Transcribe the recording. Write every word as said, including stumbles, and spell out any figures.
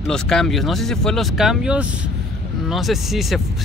Los cambios. No sé si fue los cambios, no sé si se,